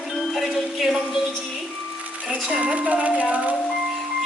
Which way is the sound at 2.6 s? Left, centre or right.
Right.